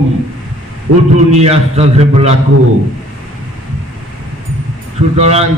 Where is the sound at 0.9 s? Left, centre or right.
Right.